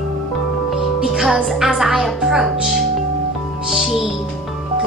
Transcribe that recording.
Because as I approach, she